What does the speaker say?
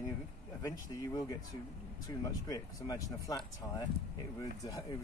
Eventually you will get too much grip, because imagine a flat tyre, it would